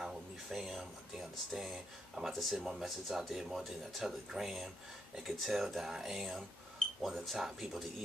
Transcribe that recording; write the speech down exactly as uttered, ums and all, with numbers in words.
With me, fam. They understand. I'm about to send my message out there more than a telegram. And can tell that I am one of the top people to eat.